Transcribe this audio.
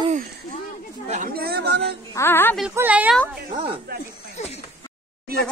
हम भी आए हैं। हाँ हाँ बिल्कुल आए आओ। हाँ।